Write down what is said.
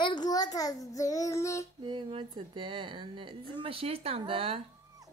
ངོ་ཚ་ཟེར་ནི། ནི་ངོ་ཚ་དེ་ནི་མ་གཞས་བཏང་ད།